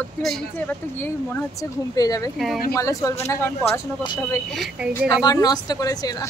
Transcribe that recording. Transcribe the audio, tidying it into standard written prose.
ভর্তি হয়ে গেছে, এবার তো গিয়েই মনে হচ্ছে ঘুম পেয়ে যাবে, কিন্তু ঘুমালে চলবে না, কারণ পড়াশোনা করতে হবে। এই যে খাবার নষ্ট করেছে এরা।